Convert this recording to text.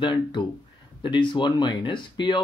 Than 2, that is 1 minus P of